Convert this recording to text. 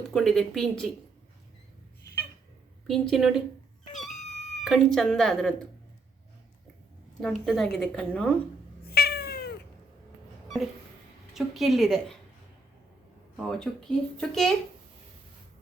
ಕೂತ್ಕೊಂಡಿದೆ ಪಿಂಚಿ. ಪಿಂಚಿ ನೋಡಿ, ಕಣ್ಣು ಚಂದ ಅದರದ್ದು, ದೊಡ್ಡದಾಗಿದೆ ಕಣ್ಣು. ನೋಡಿ, ಚುಕ್ಕಿ ಇಲ್ಲಿದೆ. ಓ ಚುಕ್ಕಿ, ಚುಕ್ಕಿ.